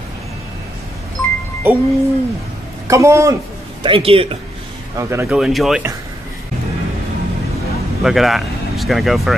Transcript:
Oh, come on! Thank you. I'm going to go enjoy. Look at that. I'm just going to go for